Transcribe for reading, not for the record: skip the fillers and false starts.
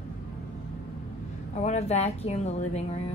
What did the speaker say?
I want to vacuum the living room.